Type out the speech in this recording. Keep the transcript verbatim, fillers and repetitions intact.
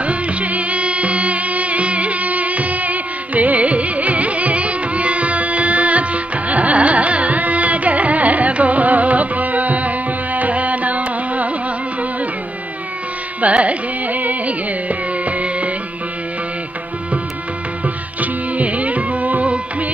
Shri Vidya Gopalam Bhaje Shri.